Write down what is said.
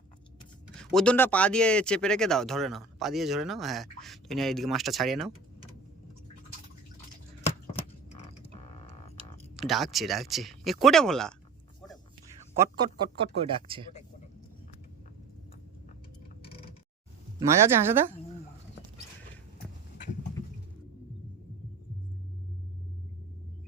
ওদনটা পা দিয়ে চেপে রেখে দাও, ধরে নাও, পা দিয়ে ধরে নাও। হ্যাঁ, তুমি এদিকে মাছটা ছাড়িয়ে নাও। ডাকছে ডাকছে, এ কোটে ভোলা, কটকট কটকট করে ডাকছে। মাছ আছে হাসাদা?